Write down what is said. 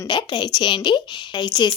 Try చేయండి. Try చేసి.